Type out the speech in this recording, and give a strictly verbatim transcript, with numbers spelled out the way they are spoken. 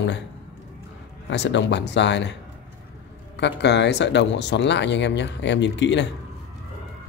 Này, hai sợi đồng bản dài này, các cái sợi đồng họ xoắn lại nha anh em nhé, anh em nhìn kỹ này.